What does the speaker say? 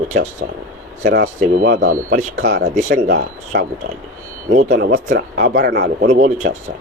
చేస్తారు. స్థిరాస్తి వివాదాలు పరిష్కార దిశగా సాగుతాయి. నూతన వస్త్ర ఆభరణాలు కొనుగోలు చేస్తారు.